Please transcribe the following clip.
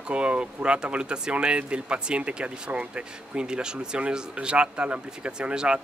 Accurata valutazione del paziente che ha di fronte, quindi la soluzione esatta, l'amplificazione esatta.